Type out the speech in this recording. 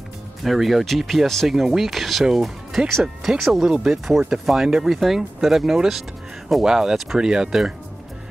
There we go, GPS signal weak. So it takes a little bit for it to find everything that I've noticed. Oh wow, that's pretty out there.